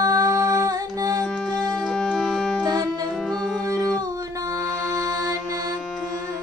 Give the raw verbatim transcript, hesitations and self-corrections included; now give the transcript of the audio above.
Nanak, Dhan Guru Nanak.